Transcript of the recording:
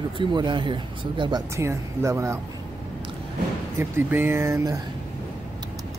A few more down here. So we got about 10, 11 out. Empty bin.